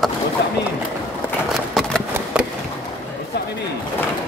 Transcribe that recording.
Rosak ni. Rosak ni.